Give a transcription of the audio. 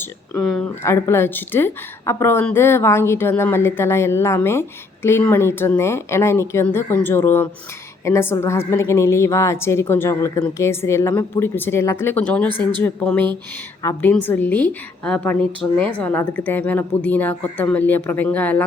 அடுப்பில் வச்சுட்டு அப்புறம் வந்து வாங்கிட்டு வந்த மல்லித்தழை எல்லாமே க்ளீன் பண்ணிகிட்டு இருந்தேன். ஏன்னா இன்றைக்கி வந்து கொஞ்சம் ஒரு என்ன சொல்கிற, ஹஸ்பண்டுக்கு நீ லீவா, சரி கொஞ்சம் அவங்களுக்கு இந்த கேசரி எல்லாமே பிடிக்கும், சரி எல்லாத்துலேயும் கொஞ்சம் கொஞ்சம் செஞ்சு வைப்போமே அப்படின்னு சொல்லி பண்ணிகிட்ருந்தேன். ஸோ அதுக்கு தேவையான புதினா, கொத்தமல்லி, அப்புறம் வெங்காயம் எல்லாம்.